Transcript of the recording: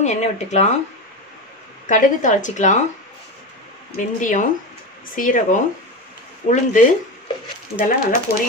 எண்ணெய் விட்டுக்கலாம். கடுகு தாளிச்சிக்கலாம். வெந்தயம், சீரகம், உளுந்து இதெல்லாம் நல்லா பொரிய.